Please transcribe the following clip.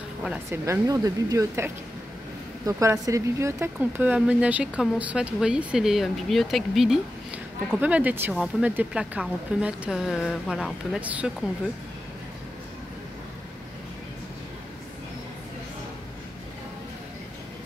Voilà, c'est un mur de bibliothèque. Donc voilà, c'est les bibliothèques qu'on peut aménager comme on souhaite. Vous voyez, c'est les bibliothèques Billy. Donc on peut mettre des tiroirs, on peut mettre des placards, on peut mettre, voilà, on peut mettre ce qu'on veut.